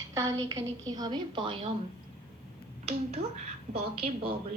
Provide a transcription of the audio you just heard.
তাহলে এখানে কি হবে? বয়ম। কিন্তু বকে ব বলে।